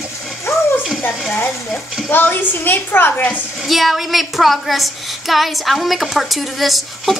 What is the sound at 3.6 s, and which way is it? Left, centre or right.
A woman's voice, centre.